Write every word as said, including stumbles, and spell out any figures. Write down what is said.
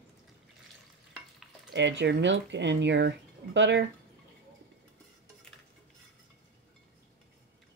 Add your milk and your butter.